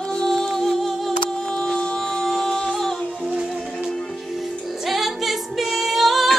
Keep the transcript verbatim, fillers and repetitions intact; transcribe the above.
Let this be.